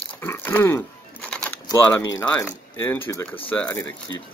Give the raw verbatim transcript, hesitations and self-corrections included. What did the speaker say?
But I mean, I'm into the cassette. I need to keep